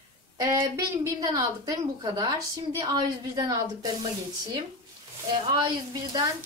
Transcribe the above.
Benim BİM'den aldıklarım bu kadar. Şimdi A101'den aldıklarıma geçeyim. A101'den